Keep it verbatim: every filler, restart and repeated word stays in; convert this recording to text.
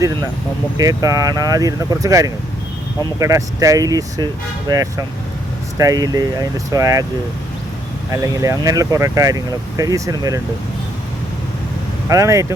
ഇരുന്ന മമ്മൂക്കയെ കാണാതിരുന്ന കുറച്ച് കാര്യങ്ങൾ, മമ്മൂക്കയുടെ സ്റ്റൈലിഷ് വേഷം, സ്റ്റൈല്, അതിന്റെ സ്വാഗ്, അല്ലെങ്കിൽ അങ്ങനെയുള്ള കുറേ കാര്യങ്ങളൊക്കെ ഈ സിനിമയിലുണ്ട്. അതാണ് ഏറ്റവും.